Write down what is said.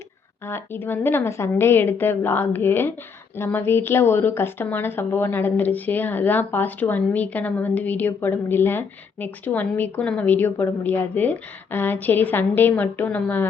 இது வந்து நம்ம சண்டே எடுத்த விலாகு. நம்ம வீட்டில் ஒரு கஷ்டமான சம்பவம் நடந்துருச்சு. அதுதான் பாஸ்ட் ஒன் வீக்காக நம்ம வந்து வீடியோ போட முடியல. நெக்ஸ்ட்டு ஒன் வீக்கும் நம்ம வீடியோ போட முடியாது. சரி, சண்டே மட்டும் நம்ம.